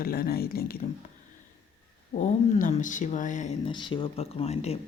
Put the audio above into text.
ചൊല്ലാനായില്ലെങ്കിലും ഓം നമഃശിവായ എന്ന ശിവഭഗവാന്റെ.